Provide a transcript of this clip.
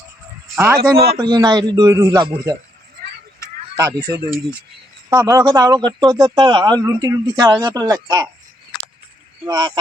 હા, જઈ નોકરી ના એટલે દોયડું લાવવું છે, કાઢીશું દોયડું. હા, મારો વખત આવડો ગટ્ટો જ હતા, આ લૂંટી લૂંટી ચાલે પેલા લખા.